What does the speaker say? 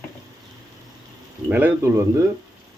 மிளகுத்தூள் வந்து